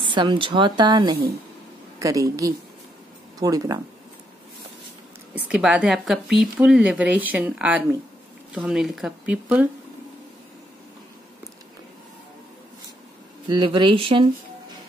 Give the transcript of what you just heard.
समझौता नहीं करेगी, पूर्ण विराम। इसके बाद है आपका people liberation army, तो हमने लिखा पीपल लिबरेशन।